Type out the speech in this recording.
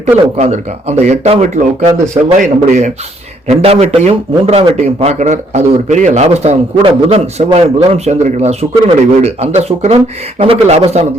8ல் உட்கார்ந்துருக்கான். அந்த 8ஆம் வீட்டில் உட்கார்ந்து செவ்வாய் நம்முடைய 2ஆம் வீட்டையும் 3ஆம் வீட்டையும் பார்க்கிறார். அது ஒரு பெரிய லாபஸ்தானம். கூட புதன், செவ்வாயும் புதனும் சேர்ந்திருக்கிறார். சுக்கிரனுடைய வீடு. அந்த சுக்கிரன் நமக்கு லாபஸ்தானத்தில்.